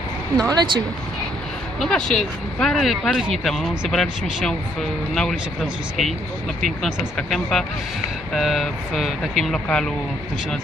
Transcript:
No, lecimy. No właśnie, parę dni temu zebraliśmy się na ulicy Francuskiej, no piękna Saska Kępa, w takim lokalu, który się nazywa